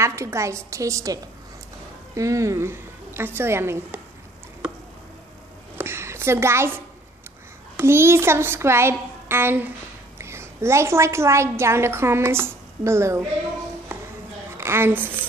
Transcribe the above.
Have to guys taste it. That's so yummy. So guys, please subscribe and like down the comments below. And.